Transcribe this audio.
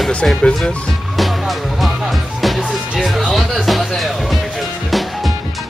In the same business?